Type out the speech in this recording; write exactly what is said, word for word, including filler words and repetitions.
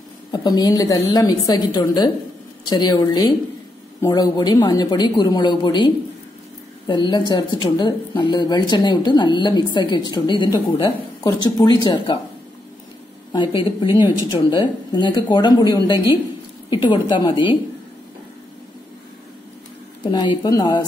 അപ്പം മീനിൽ ഇതെല്ലാം മിക്സ് ആക്കിയിട്ടുണ്ട്. ചെറിയ ഉള്ളി, മുളക് പൊടി, മഞ്ഞപ്പൊടി, കുരുമുളക് പൊടി ഇതെല്ലാം ചേർത്തിട്ടുണ്ട്. നല്ല വെളിച്ചെണ്ണ ഇട്ട് നല്ല മിക്സാക്കി വെച്ചിട്ടുണ്ട്. ഇതിന്റെ കൂടെ കുറച്ച് പുളി ചേർക്കാം. ഇപ്പം ഇത് പിഴിഞ്ഞു വെച്ചിട്ടുണ്ട്. നിങ്ങൾക്ക് കുടം പുളി ഉണ്ടെങ്കിൽ ഇട്ട് കൊടുത്താൽ മതി. പിന്നെ ഇപ്പം.